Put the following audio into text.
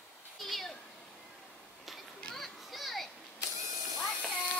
You. It's not good. Black cat.